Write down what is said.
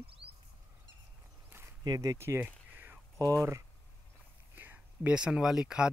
ये देखिए, और बेसन वाली खाद।